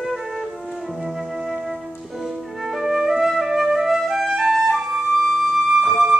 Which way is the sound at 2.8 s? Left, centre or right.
Centre.